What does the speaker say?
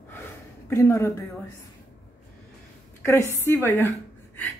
Принародилась. Красивая.